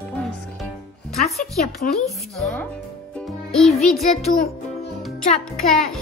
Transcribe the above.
Japoński. Pasek japoński? No. I widzę tu czapkę.